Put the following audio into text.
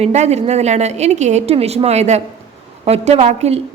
മിണ്ടാതിരുന്നതിലാണ് എനിക്ക് ഏറ്റവും വിഷമമായത്. ഒറ്റ വാക്കിൽ.